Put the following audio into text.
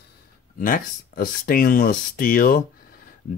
Next, a stainless steel.